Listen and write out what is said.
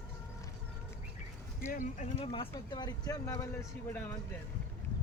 মাছ মারতে পারিচ্ছে না পারলে শিবটা আমাকে দেন।